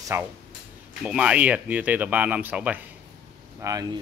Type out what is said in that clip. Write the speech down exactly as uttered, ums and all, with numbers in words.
Sáu. Mẫu mã y hệt như tê rờ ba năm sáu bảy.